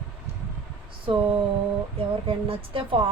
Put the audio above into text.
So ఎవరికైనా నచ్చితే.